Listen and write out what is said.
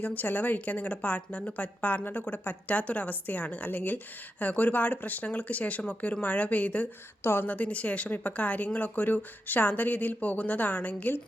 ചെലവഴിക്കാൻ നിങ്ങളുടെ പാർട്ട്ണറുടെ കൂടെ പറ്റാത്തൊരവസ്ഥയാണ്. അല്ലെങ്കിൽ ഒരുപാട് പ്രശ്നങ്ങൾക്ക് ശേഷമൊക്കെ ഒരു മഴ പെയ്ത് തോർന്നതിന് ശേഷം ഇപ്പോൾ കാര്യങ്ങളൊക്കെ ഒരു ശാന്ത രീതിയിൽ പോകുന്നതാണെങ്കിൽ.